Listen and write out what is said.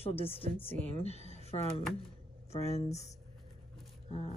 Social distancing from friends.